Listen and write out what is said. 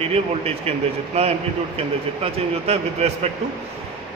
Career voltage के अंदर जितना, एम्पलीट्यूड के अंदर जितना चेंज होता है with respect to.